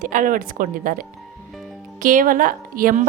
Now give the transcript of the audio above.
ಅಳವಡಿಸಿಕೊಂಡಿದ್ದಾರೆ. ಕೇವಲ 80.